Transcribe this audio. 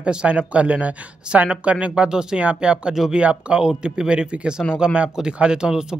पे sign up कर लेना है। साइन अप करने के बाद दोस्तों यहाँ पे आपका जो भी आपका OTP verification होगा मैं आपको दिखा देता हूँ दोस्तों।